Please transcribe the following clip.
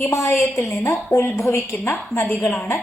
ഹിമാലയത്തിൽ നിന്ന് ഉത്ഭവിക്കുന്ന നദികളാണ്.